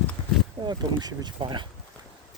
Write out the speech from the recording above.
O, to musi być para.